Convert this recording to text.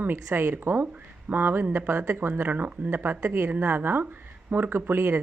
Mix ஆகிருக்கும். மாவு இந்த பதத்துக்கு வந்துடணும். இந்த பதத்துக்கு இருந்தால் தான் முறுக்கு புளியறது.